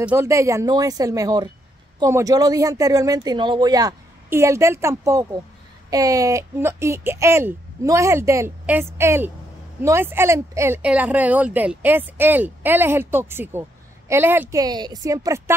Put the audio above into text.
De ella no es el mejor. Como yo lo dije anteriormente y no lo voy a... Y el de él tampoco. No, y él, no es el de él, es él. No es el alrededor de él, es él. Él es el tóxico. Él es el que siempre está.